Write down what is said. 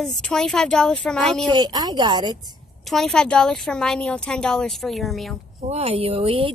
$25 for my meal. Okay, I got it. $25 for my meal, $10 for your meal. Why, you?